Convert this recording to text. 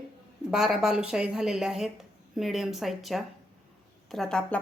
12 बालुशाही झालेल्या आहेत मीडियम साईजच्या. तर आता आपला.